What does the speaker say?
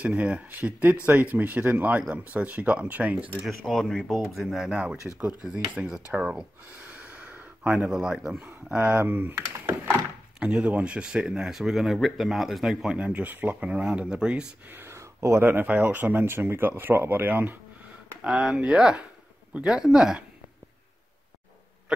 In here. She did say to me she didn't like them, so she got them changed. They're just ordinary bulbs in there now, which is good because these things are terrible. I never liked them. And the other one's just sitting there, so we're going to rip them out. There's no point in them just flopping around in the breeze. Oh, I don't know if I also mentioned we got the throttle body on. And yeah, we're getting there.